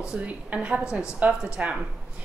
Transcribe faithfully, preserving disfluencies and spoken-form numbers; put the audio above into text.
To the inhabitants of the town.